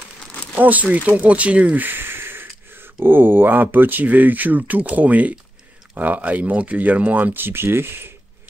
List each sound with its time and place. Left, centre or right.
0.6 s speech: right
1.9 s speech: right